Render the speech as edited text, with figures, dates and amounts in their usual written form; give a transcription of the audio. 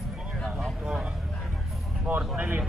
Täällä on tuo Ford.